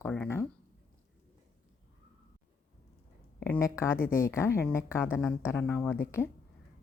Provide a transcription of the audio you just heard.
ಕೊಳ್ಳೋಣ. ಎಣ್ಣೆ ಕಾದಿದೆ ಈಗ. ಎಣ್ಣೆ ಕಾದ ನಂತರ ನಾವು ಅದಕ್ಕೆ